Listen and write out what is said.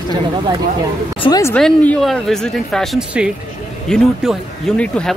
चलो, bye bye, take care. So guys, when you are visiting Fashion Street, you need to have